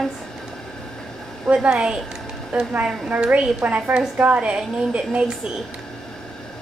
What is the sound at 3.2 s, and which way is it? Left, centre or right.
A woman's voice, right.